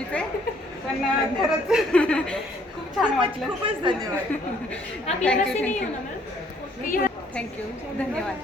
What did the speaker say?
पण खरंच खूप छान वाटलं. खूपच धन्यवाद. Thank you, thank you. Thank you, धन्यवाद.